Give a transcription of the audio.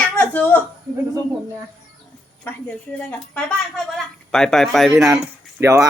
ยังละสู ไปส่งผมเนี่ย ไปเดี๋ยวซื้อแล้วกันไปบ้านค่อยบ่ล่ะ ไปไปไปพี่นัทเดี๋ยว